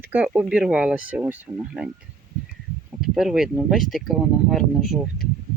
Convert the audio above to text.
Квітка обірвалася, ось вона, гляньте. А тепер видно, бачите, яка вона гарна жовта.